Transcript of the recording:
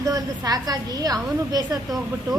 ಒಂದು ಸಾಕಾಗಿ ಅವನು ಬೇಸತ್ತು ಹೋಗ್ಬಿಟ್ಟು.